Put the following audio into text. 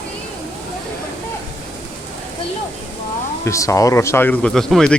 ಎಷ್ಟು ಸಾವಿರ ವರ್ಷ ಆಗಿರೋದು ಗೊತ್ತಾ ಸಮಯ.